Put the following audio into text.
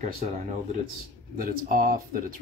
Like I said, I know that it's off, that it's